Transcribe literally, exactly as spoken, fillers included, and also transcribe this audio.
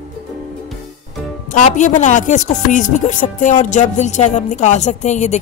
आप ये बना के इसको फ्रीज़ भी कर सकते हैं और जब दिल चाहे तब निकाल सकते हैं। ये।